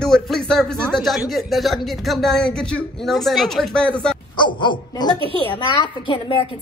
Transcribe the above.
Do it fleet services that y'all can get to come down here and get you. You know what I'm saying? No church vans or something. Oh. Now look at here, my African American.